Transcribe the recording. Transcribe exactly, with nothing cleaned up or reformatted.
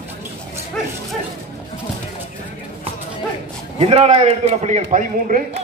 இந்திரா நகர் எடுத்துள்ள புள்ளிகள் பதிமூன்று.